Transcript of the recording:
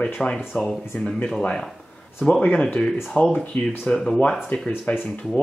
We're trying to solve is in the middle layer. So what we're going to do is hold the cube so that the white sticker is facing towards.